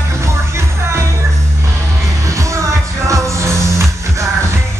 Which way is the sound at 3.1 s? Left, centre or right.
Right.